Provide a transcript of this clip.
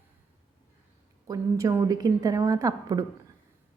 కొంచెం ఉడికిన తర్వాత అప్పుడు.